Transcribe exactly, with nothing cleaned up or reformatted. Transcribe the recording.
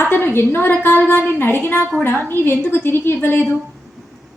అతను ఎన్నో రకాలుగా నిన్ను అడిగినా కూడా నీవెందుకు తిరిగి ఇవ్వలేదు?